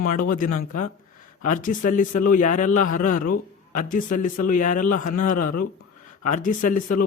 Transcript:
ಮಾಡುವ ದಿನಾಂಕ, ಅರ್ಜಿ ಸಲ್ಲಿಸಲು ಯಾರೆಲ್ಲ ಅರ್ಹರು, ಅರ್ಜಿ ಸಲ್ಲಿಸಲು ಯಾರೆಲ್ಲ ಅನರ್ಹರು, ಅರ್ಜಿ ಸಲ್ಲಿಸಲು.